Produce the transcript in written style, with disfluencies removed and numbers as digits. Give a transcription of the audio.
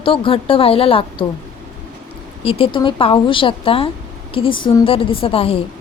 तो घट्ट व्हायला लागतो. इथे तुम्ही पाहू शकता किती सुंदर दिसत आहे.